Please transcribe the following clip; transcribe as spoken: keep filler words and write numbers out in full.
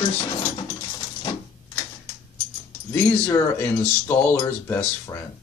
These are an installer's best friend.